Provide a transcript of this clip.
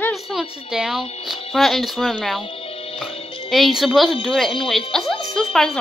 I just want to sit down, front and just run around. And you're supposed to do that anyways. I saw the spiders.